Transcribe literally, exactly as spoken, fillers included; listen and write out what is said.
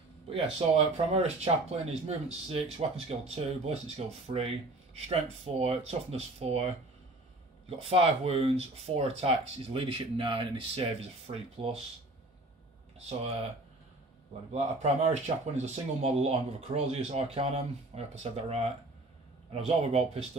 But yeah, so uh, Primaris Chaplain is movement six, weapon skill two, ballistic skill three, strength four, toughness four. He's got five wounds, four attacks, his leadership nine, and his save is a three plus. So, uh, blah, blah, blah. A Primaris Chaplain is a single model armed with a Corrosius Arcanum. I hope I said that right. An Absolver Bolt Pistol.